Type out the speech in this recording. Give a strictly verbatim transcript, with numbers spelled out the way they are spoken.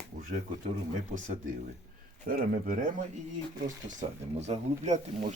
вже, яку ми посадили. Зараз ми беремо і її просто садимо. Заглубляти можна.